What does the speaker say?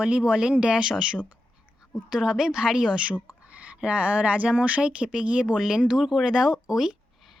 বলেন ড্যাশ অসুখ। উত্তর হবে ভারী অসুখ। রাজামশাই খেপে গিয়ে বললেন, দূর করে দাও ওই।